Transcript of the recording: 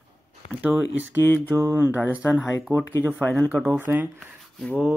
तो इसकी जो राजस्थान हाई कोर्ट की जो final cut off है वो